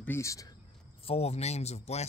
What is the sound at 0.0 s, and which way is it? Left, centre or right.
Speech, centre.